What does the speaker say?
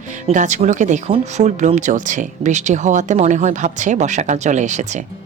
গাছগুলোকে দেখুন, ফুল ব্লুম চলছে। বৃষ্টি হওয়াতে মনে হয় ভাবছে বর্ষাকাল চলে এসেছে।